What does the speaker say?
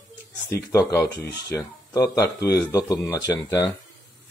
Z TikToka oczywiście. To tak tu jest dotąd nacięte.